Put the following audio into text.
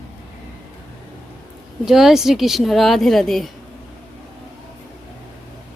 Joy Shrikrishna, Radhe Radhe.